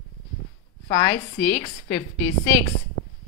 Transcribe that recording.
5 6 56.